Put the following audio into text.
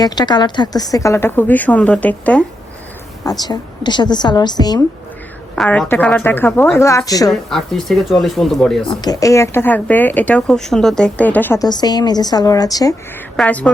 একটা কালার থাকতেছে, কালারটা খুবই সুন্দর দেখতে। আচ্ছা, এটার সাথে সালোয়ার সেম। আর একটা কালার দেখাবো, এগুলো 800। 38 থেকে 44 পর্যন্ত বডি আছে। ওকে, এই একটা থাকবে, এটাও খুব সুন্দর দেখতে, এটার সাথেও সেম এই যে সালোয়ার আছে। প্রাইস।